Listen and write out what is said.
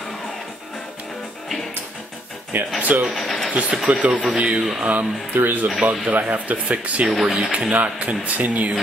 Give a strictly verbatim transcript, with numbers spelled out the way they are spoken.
Yeah, so just a quick overview. Um, there is a bug that I have to fix here where you cannot continue.